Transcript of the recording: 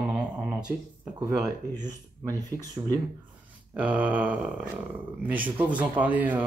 En entier. La cover est juste magnifique, sublime. Mais je ne vais pas vous en parler.